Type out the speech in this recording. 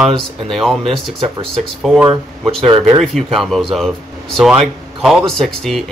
And they all missed except for 6-4, which there are very few combos of. So I call the 60.